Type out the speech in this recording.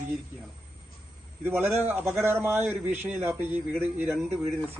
ഇത് വളരെ അപകടകരമായ ഒരു ഭീഷണിയിലാണ് ഈ വീട്, ഈ രണ്ട് വീടിന്.